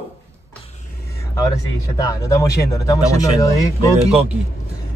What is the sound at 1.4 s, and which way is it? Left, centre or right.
Speech, centre.